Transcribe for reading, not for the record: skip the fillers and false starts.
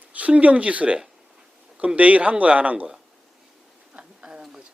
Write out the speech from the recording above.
순경짓을 해. 그럼 내일 한 거야, 안 한 거야? 안 한 거죠.